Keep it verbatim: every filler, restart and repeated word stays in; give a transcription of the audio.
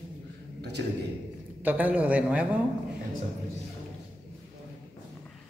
Touch it again. Tócalo de nuevo. Hands up, please.